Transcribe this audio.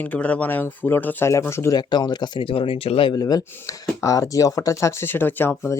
Incubator বানায় এবং ফুল order চাইলে আপনারা শুধু একটা আমাদের কাছে নিতে পারেন ইনশাল্লাহ অ্যাভেলেবেল। আর যে অফারটা থাকছে সেটা হচ্ছে আপনাদের।